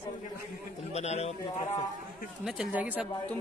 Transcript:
तुम बना रहे हो अपनी तरफ से? ना चल जाएगी सब तुम।